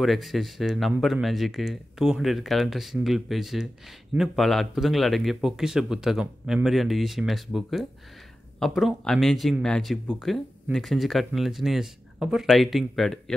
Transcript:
Exercise, number magic, 200 calendar single page, இன்னும் பல அற்புதங்கள் அடங்கிய பொக்கிஷ புத்தகம், memory and easy maths book, அப்புறம் amazing magic book இன்றைக்கி செஞ்சு காட்டின ஜீனியஸ், அப்புறம் ரைட்டிங் பேட்.